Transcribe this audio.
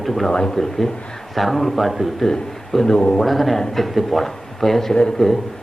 கற்றுக்கொள்ள வாய்ப்பு இருக்குது. சரநூல் பார்த்துக்கிட்டு இந்த உலகனை அனுசரித்து போகலாம். இப்போ சிலருக்கு